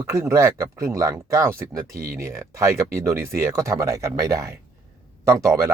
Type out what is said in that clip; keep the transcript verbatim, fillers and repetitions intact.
ครึ่งแรกกับครึ่งหลัง เก้าสิบ นาทีเนี่ยไทยกับอินโดนีเซียก็ทำอะไรกันไม่ได้ ต้องต่อเวลา